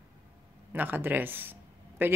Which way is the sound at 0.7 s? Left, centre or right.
Right.